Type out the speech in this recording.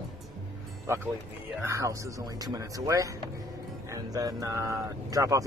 Luckily, the house is only 2 minutes away. And then drop off.